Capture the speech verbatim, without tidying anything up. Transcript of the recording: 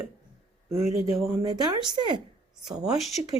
Böyle devam ederse savaş çıkacak.